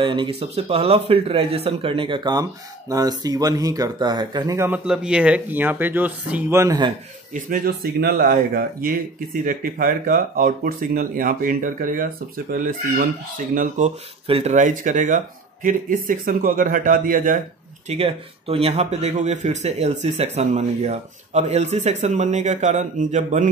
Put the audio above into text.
यानी कि सबसे पहला फिल्टराइजेशन करने का काम C1 ही करता है। कहने का मतलब ये है कि यहाँ पे जो C1 है इसमें जो सिग्नल आएगा ये किसी रेक्टिफायर का आउटपुट सिग्नल यहाँ पे इंटर करेगा। सबसे पहले C1 signal को फिल्टराइज करेगा, फिर इस सेक्शन को अगर हटा दिया जाए, ठीक है, तो यहाँ पे देखोगे फिर से LC section बन गया। अब LC section बनने का कारण जब बन